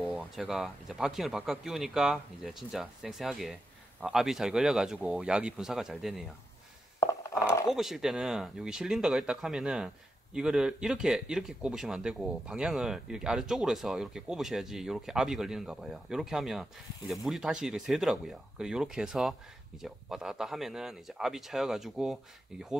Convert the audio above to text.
제가 이제 바킹을 바꿔 끼우니까 이제 진짜 쌩쌩하게 압이 잘 걸려 가지고 약이 분사가 잘 되네요. 꼽으실 때는 여기 실린더가 있다 하면은 이거를 이렇게 꼽으시면 안 되고 방향을 이렇게 아래쪽으로 해서 이렇게 꼽으셔야지 이렇게 압이 걸리는가 봐요. 이렇게 하면 이제 물이 다시 이렇게 새더라고요. 그리고 이렇게 해서 이제 왔다 갔다 하면은 이제 압이 차여 가지고 이게